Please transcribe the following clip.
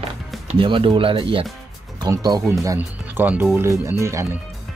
เดี๋ยวมาดูรายละเอียดของตัวหุ่นกัน ก่อนดูลืมอันนี้อีกอันหนึ่ง